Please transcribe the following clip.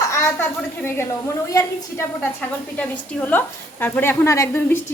আর তারপরে থেমে গেল, মানে ওই আর কি ছিটা ফোটা ছাগল পিটা বৃষ্টি হলো, তারপরে এখন আর একদম বৃষ্টি।